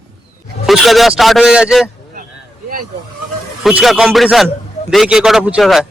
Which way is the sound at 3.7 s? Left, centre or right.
Centre.